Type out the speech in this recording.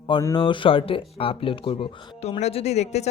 অন্য শর্টে আপলোড করব। তোমরা যদি দেখতে চাও।